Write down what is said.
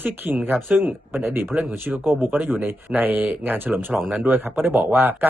ซี่คิงครับซึ่งเป็นอดีตผู้เล่นของชิคาโกบูลก็ได้อยู่ในงานเฉลิมฉลองนั้นด้วยครับก็ได้บอกว่ากา